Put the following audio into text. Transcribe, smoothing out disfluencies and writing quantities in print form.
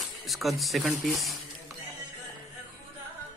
इसका second piece.